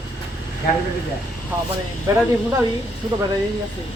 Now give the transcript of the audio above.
গাড়ি। হ্যাঁ, মানে ব্যাটারি হুন্ডারই ছোট ব্যাটারি আছে।